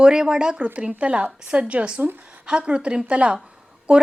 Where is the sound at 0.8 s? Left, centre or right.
Right.